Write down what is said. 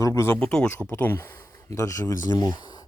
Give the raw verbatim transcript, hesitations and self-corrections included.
Зроблю забутовочку, потім далі відзніму.